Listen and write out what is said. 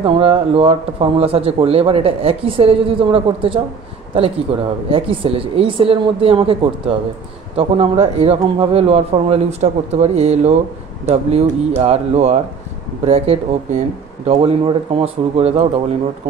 তোমরা lower formula সাহায্যে করলে, এবার এটা একই সেলে যদি তোমরা করতে চাও তাহলে কী করে হবে? একই সেলে, এই সেলের মধ্যেই আমাকে করতে হবে, তখন আমরা এরকমভাবে লোয়ার ফর্মুলা ইউজটা করতে পারি। LOWER lower, bracket open, double inverted comma শুরু করে দাও, ডবল ইনভার্টেড।